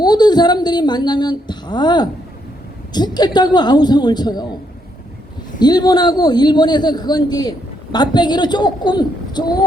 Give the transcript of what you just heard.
모든 사람들이 만나면 다 죽겠다고 아우성을 쳐요. 일본하고 일본에서 그건 이제 맛배기로 조금.